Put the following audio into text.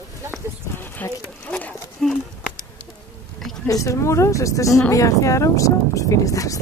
Aquí. Estos muros, este es Vilagarcía de Arousa, pues Finisterre.